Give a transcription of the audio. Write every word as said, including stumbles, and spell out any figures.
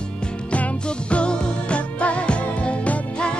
Times are good or bad.